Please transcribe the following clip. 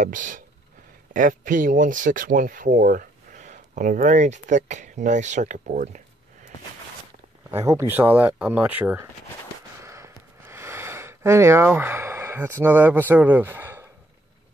FP1614 on a very thick, nice circuit board. I hope you saw that. I'm not sure. Anyhow, that's another episode of